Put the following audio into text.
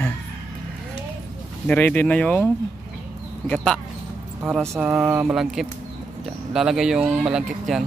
Niready na yung gata para sa malagkit. Diyan, lalagay yung malagkit dyan.